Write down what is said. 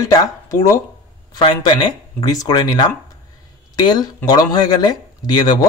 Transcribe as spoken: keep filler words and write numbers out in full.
তেলটা পুরো ফ্রাইং প্যানে গ্রিস করে নিলাম। তেল গরম হয়ে গেলে দিয়ে দেবো।